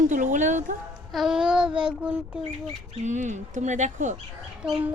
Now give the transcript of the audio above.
তুলো বলে দাও তো। আমিও বেগুন তুলবো। তোমরা দেখো।